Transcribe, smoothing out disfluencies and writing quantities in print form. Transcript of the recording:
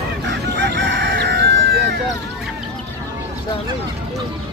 يا سامي.